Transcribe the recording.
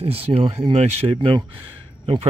Is, you know, in nice shape. No problem.